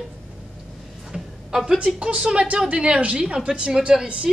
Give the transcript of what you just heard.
Un petit consommateur d'énergie, un petit moteur ici.